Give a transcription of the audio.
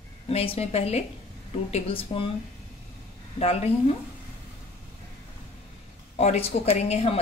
मैं इसमें पहले 2 टेबलस्पून डाल रही हूँ और इसको करेंगे हम।